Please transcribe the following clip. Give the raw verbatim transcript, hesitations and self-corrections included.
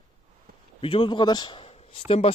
Videomuz bu kadar. Sistem basit.